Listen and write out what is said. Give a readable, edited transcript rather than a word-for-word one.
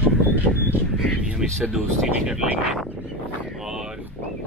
अभी हम इससे दोस्ती भी कर लेंगे और।